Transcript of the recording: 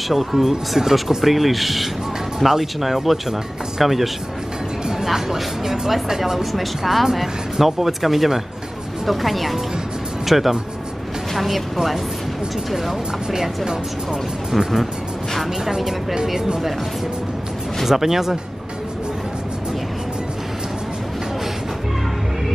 Michelku si trošku príliš nalíčená a oblečená. Kam ideš? Na ples. Ideme plesať, ale už meškáme. No povedz, kam ideme. Do Kanianky. Čo je tam? Tam je ples učiteľov a priateľov školy. A my tam ideme predviesť moderáciu. Za peniaze? Nie.